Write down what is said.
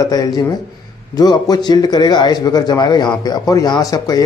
आता है LG में, जो आपको चिल्ड करेगा, आइस ब्रेकर जमाएगा यहाँ पे। और यहाँ से आपका।